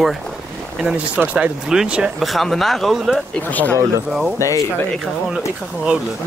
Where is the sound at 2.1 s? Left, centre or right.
Centre.